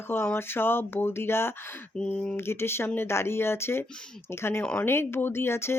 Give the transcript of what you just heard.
দেখো আমার সব বৌদিরা গেটের সামনে দাঁড়িয়ে আছে। এখানে অনেক বৌদি আছে।